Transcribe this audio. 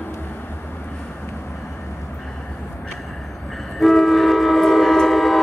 (no speech)